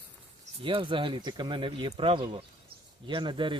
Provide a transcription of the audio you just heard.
Я взагалі, таке в мене є правило, я на дереві.